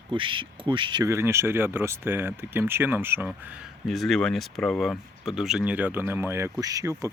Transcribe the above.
Кущ, вірніше, ряд росте таким чином, що ні зліва, ні справа по довжині ряду немає кущів.